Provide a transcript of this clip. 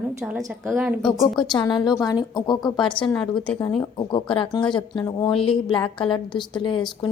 చాలా చక్కగా అనిపించింది. ఒక్కొక్క ఛానల్లో కానీ ఒక్కొక్క పర్సన్ అడిగితే కానీ ఒక్కొక్క రకంగా చెప్తున్నాను. Only black colour దుస్తులు వేసుకుని.